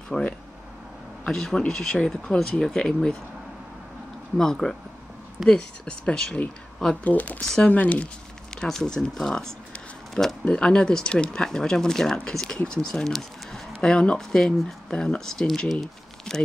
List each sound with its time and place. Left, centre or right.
0.1 s speech: centre
4.4 s speech: centre
7.1 s speech: left
7.4 s speech: centre
7.7 s speech: left
8.5 s speech: centre